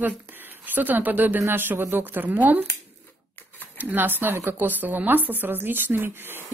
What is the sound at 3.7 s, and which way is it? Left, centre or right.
Speech, right.